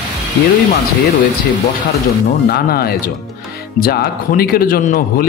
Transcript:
এরই মাঝে রয়েছে বসার জন্য নানা আয়োজন, যা ক্ষণিকের জন্য হলে।